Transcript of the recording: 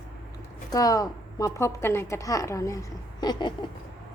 ก็มาพบกันในกระทะเราเนี่ยค่ะ